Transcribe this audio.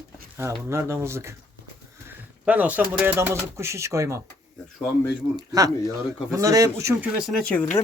Ha, bunlar damızlık. Ben olsam buraya damızlık kuş hiç koymam. Ya şu an mecbur değil mi? Yarın kafesi yapıyorsun. Bunları hep uçum kümesine çeviririm.